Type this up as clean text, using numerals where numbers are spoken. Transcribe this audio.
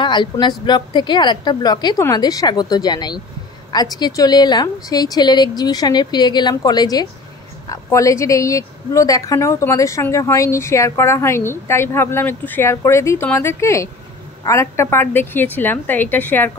আলপনাস blog থেকে আর একটা ব্লগে তোমাদের স্বাগত জানাই। আজকে চলে এলাম সেই ছেলের এক্সিবিশনে, ফিরে গেলাম কলেজে। কলেজের এইগুলো দেখানো তোমাদের সঙ্গে হয়নি, শেয়ার করা হয়নি, তাই ভাবলাম একটু শেয়ার করে দিই তোমাদেরকে। আর একটা পার্ট দেখিয়েছিলাম, তাই এটা শেয়ার।